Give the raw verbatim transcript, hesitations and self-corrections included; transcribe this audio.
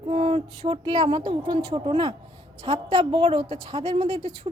ছুটলে, আমার তো উঠোন ছোটো না, ছাদটা বড়, তো ছাদের মধ্যে একটু।